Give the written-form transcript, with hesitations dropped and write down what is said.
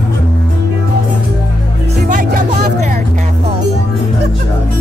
She might jump off there. Careful.